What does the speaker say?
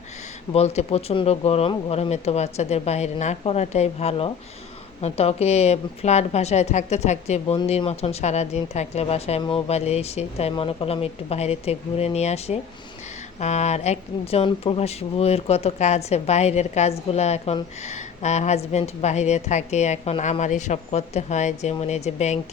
বলতে প্রচণ্ড গরম, গরমে তো বাচ্চাদের বাইরে না করাটাই ভালো। তো ওকে ফ্ল্যাট বাসায় থাকতে থাকতে বন্দির মতন সারাদিন থাকলে বাসায় মোবাইলে এসে, তাই মনে করলাম একটু বাইরে থেকে ঘুরে নিয়ে আসি। আর একজন প্রবাসী বউয়ের কত কাজ, বাইরের কাজগুলো এখন হাজব্যান্ড বাইরে থাকে, এখন আমারই সব করতে হয়। যেমন এই যে ব্যাংক।